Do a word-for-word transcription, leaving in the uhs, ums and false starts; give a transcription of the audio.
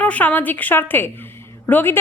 সামাজিক স্বার্থে রোগীদের।